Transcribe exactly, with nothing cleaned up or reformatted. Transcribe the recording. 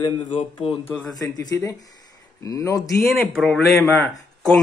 Blender dos punto sesenta y siete no tiene problema con